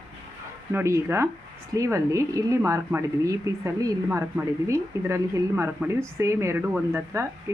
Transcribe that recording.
ನೋಡಿ, ಈಗ ಸ್ಲೀವಲ್ಲಿ ಇಲ್ಲಿ ಮಾರ್ಕ್ ಮಾಡಿದ್ವಿ, ಈ ಪೀಸಲ್ಲಿ ಇಲ್ಲಿ ಮಾರ್ಕ್ ಮಾಡಿದ್ವಿ, ಇದರಲ್ಲಿ ಇಲ್ಲಿ ಮಾರ್ಕ್ ಮಾಡಿದ್ವಿ. ಸೇಮ್ ಎರಡು ಒಂದತ್ರ.